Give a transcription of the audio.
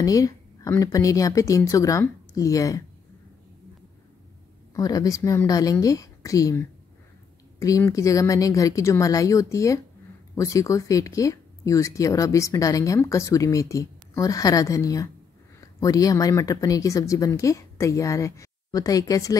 पनीर, हमने पनीर यहाँ पे 300 ग्राम लिया है। और अब इसमें हम डालेंगे क्रीम। क्रीम की जगह मैंने घर की जो मलाई होती है उसी को फेंट के यूज़ किया। और अब इसमें डालेंगे हम कसूरी मेथी और हरा धनिया। और ये हमारी मटर पनीर की सब्ज़ी बनके तैयार है। बताइए कैसी लगी।